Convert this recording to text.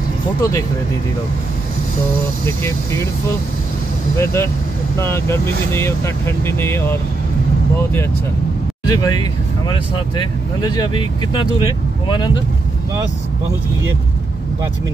Photo देख रहे हैं दीदी लोग। तो देखिए ब्यूटीफुल वेदर, उतना गर्मी भी नहीं है, उतना ठंड भी नहीं है और बहुत ही अच्छा। जी भाई हमारे साथ है नंद जी। अभी कितना दूर है उमानंद? बस पहुँच गए 5 मिनट।